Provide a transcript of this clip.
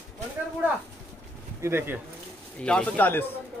ये देखिए 440।